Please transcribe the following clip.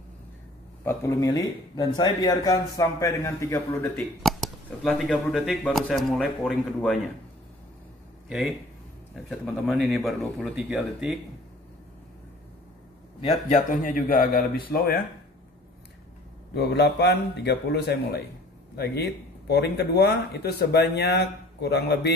40 mili, dan saya biarkan sampai dengan 30 detik. Setelah 30 detik baru saya mulai pouring keduanya. Oke. Nah, bisa teman-teman, ini baru 23 detik. Lihat jatuhnya juga agak lebih slow ya. 28, 30 saya mulai. Lagi pouring kedua itu sebanyak kurang lebih.